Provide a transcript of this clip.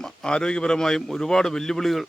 ആരോഗ്യപരമായും ഒരുപാട് വെല്ലുവിളികൾ.